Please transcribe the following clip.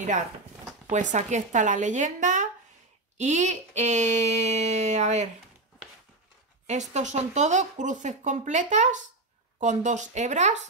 Mirad, pues aquí está la leyenda y, a ver, estos son todo cruces completas con dos hebras.